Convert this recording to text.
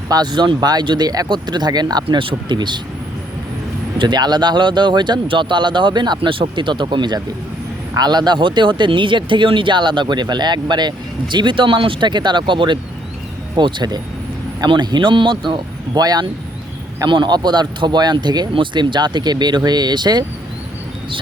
পাঁচজন ভাই যদি একত্রে থাকেন আপনার শক্তি বেশি। যদি আলাদা আলাদা হয়ে যান, যত আলাদা হবেন আপনার শক্তি তত কমে যাবে। আলাদা হতে হতে নিজের থেকেও নিজে আলাদা করে ফেলে, একবারে জীবিত মানুষটাকে তারা কবরে পৌঁছে দেয়। এমন হীনম্ম বয়ান, এমন অপদার্থ বয়ান থেকে মুসলিম জাতিকে বের হয়ে এসে।